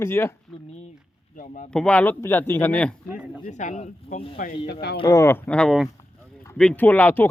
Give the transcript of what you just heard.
ไม่เสีย รุ่นนี้ยอมรับ ผมว่ารถประหยัดจริงคันนี้ นิสสันของไฟเก่า เออนะครับผม วิ่งทั่วลาวทั่ว